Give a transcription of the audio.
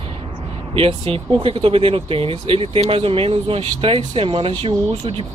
E assim, por que que eu tô vendendo o tênis? Ele tem mais ou menos umas 3 semanas de uso de